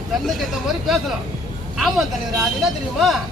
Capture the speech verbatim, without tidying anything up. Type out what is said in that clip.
தன்மைக்கு ஏற்ற மாதிரி பேசணும். ஆமா தலைவர், அது என்ன தெரியுமா?